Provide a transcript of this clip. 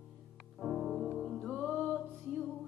Północ już.